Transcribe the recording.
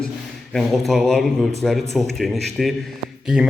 Yəni otaqların ölçüləri çox genişdir. Qiymət.